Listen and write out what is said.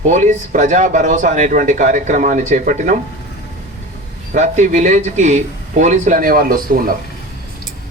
Police ప్రజా భరోసా అనేటువంటి కార్యక్రమాన్ని చేపట్టినాం. ప్రతి విలేజ్కి పోలీసులు అనే వాళ్ళు వస్తూ ఉన్నారు.